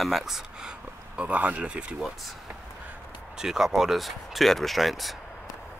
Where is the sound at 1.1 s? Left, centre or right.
Right.